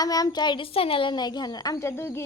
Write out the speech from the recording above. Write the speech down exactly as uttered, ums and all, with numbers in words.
आम्ही आमच्या आयडी सण्याला नाही घेणार, आमच्या दोघी.